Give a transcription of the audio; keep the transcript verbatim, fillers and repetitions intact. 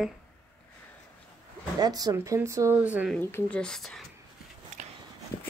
That's some pencils, and you can just